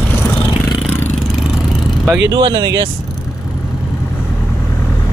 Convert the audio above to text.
Bagi dua nih guys.